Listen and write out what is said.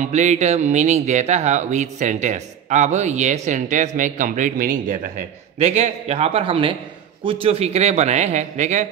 Complete meaning देता है with sentence. अब ये सेंटेंस में कंप्लीट मीनिंग देता है। देखिए यहाँ पर हमने कुछ फिक्रे बनाए हैं। देखिए।